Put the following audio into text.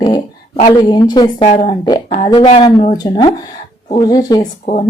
వాళ్ళు ఏం చేస్తారు అంటే ఆదివారం రోజున పూజ చేసుకొని.